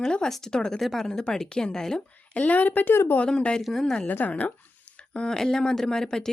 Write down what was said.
നിങ്ങൾ ഫസ്റ്റ് തുടക്കത്തിൽ പറഞ്ഞത് പഠിക്കുക. എന്തായാലും എല്ലാവരെ പറ്റി ഒരു ബോധം ഉണ്ടായിരിക്കുന്നത് നല്ലതാണ്. എല്ലാ മന്ത്രിമാരെ പറ്റി.